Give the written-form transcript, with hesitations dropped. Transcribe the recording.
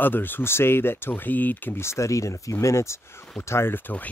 Others who say that Tawheed can be studied in a few minutes. We're tired of Tawheed.